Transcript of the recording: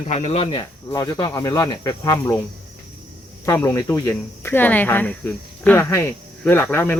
ทานเมลอนเนี่ยเราจะต้องเอาเมลอนเนี่ยไปคว่ำลงในตู้เย็น เพื่ออะไรคะ ก่นทานหนึ่งคืน เพื่อให้โดยหลักแล้วเม